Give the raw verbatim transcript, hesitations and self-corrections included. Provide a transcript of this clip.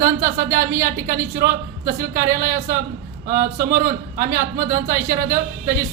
दहनचा सध्या आम्ही या ठिकाणी शिरोळ तहसील कार्यालयासमोरून आम्ही आत्मदहनचा इशारा देऊ. त्याची.